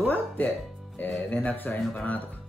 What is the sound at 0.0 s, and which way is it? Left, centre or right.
Speech, left.